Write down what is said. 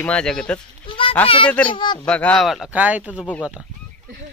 माझ्यागतच असं ते तरी बघा. काय तुझं बघू आता.